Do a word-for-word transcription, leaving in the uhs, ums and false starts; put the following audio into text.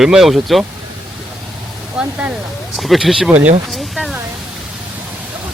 얼마에 오셨죠? 원 달러. 구백칠십 원이요? 일 달러요.